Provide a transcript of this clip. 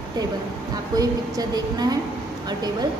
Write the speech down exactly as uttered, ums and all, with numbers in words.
Table. आपको ये picture देखना है और टेबल।